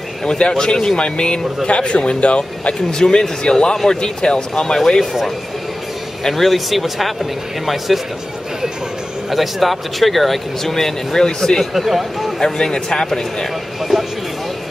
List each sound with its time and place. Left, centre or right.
0.2 s speech: left
1.0 s speech: left
2.9 s speech: left
4.7 s speech: centre
6.3 s speech: centre
9.3 s speech: centre
11.7 s speech: centre
12.4 s speech: left